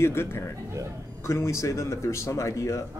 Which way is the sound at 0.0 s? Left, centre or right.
Left.